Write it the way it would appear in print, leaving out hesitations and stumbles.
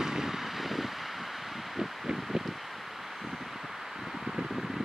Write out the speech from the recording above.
(no speech)